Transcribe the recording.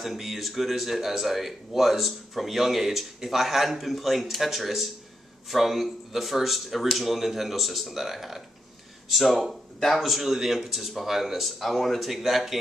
And be as good as it as I was from a young age if I hadn't been playing Tetris from the first original Nintendo system that I had. So that was really the impetus behind this. I want to take that game.